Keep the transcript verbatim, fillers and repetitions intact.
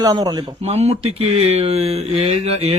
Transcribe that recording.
എന്ന് പറഞ്ഞിപ്പോ. മമ്മൂട്ടിക്ക് ഏഴ്.